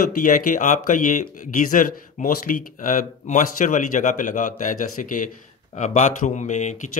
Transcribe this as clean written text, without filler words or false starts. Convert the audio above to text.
होती है कि आपका ये geyser mostly moisture वाली जगह पे लगा होता है, जैसे कि बाथरूम में, किचन।